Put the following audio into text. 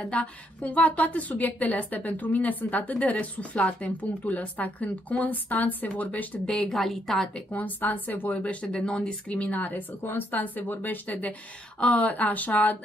Dar cumva toate subiectele astea pentru mine sunt atât de resuflate în punctul ăsta, când constant se vorbește de egalitate, constant se vorbește de non-discriminare, constant se vorbește de așa.